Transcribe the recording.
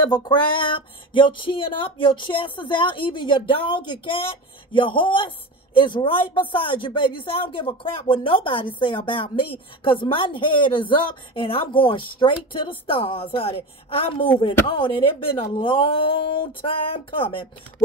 A crap. Your chin up, your chest is out, even your dog, your cat, your horse is right beside you, baby. You say, I don't give a crap what nobody say about me, because my head is up and I'm going straight to the stars, honey. I'm moving on, and it's been a long time coming.